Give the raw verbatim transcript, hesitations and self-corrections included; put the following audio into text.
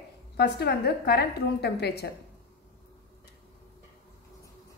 First வந்து current room temperature.